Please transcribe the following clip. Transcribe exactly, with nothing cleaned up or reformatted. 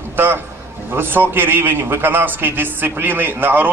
Та високий рівень виконавської дисципліни нагороджується.